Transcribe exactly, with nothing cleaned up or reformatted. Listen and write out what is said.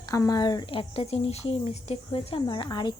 আমার একটা জিনিসই মিস্টেক হয়েছে, আমার আরেক।